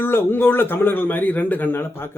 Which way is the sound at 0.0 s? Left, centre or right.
Left.